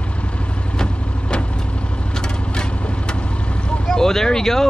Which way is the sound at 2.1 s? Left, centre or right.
Left.